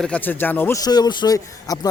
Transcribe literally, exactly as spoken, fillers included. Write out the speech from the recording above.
কাছে যান, অবশ্যই অবশ্যই আপনার।